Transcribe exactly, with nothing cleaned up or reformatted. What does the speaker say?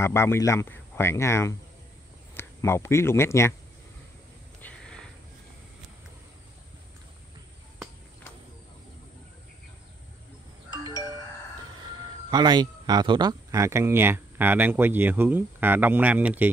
ba mươi lăm khoảng một ki lô mét nha. Ở đây à, thửa đất à, căn nhà à, đang quay về hướng à, đông nam nha anh chị.